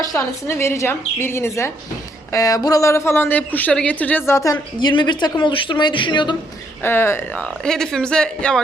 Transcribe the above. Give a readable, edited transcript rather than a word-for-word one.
Tanesini vereceğim bilginize. Buralara falan da hep kuşları getireceğiz. Zaten 21 takım oluşturmayı düşünüyordum. Hedefimize yavaş.